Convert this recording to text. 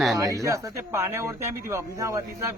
पाणी जे असतं ते पाण्यावरती आम्ही दिवा बिना वातीचा.